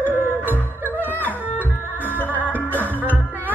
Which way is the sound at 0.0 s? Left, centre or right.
Left.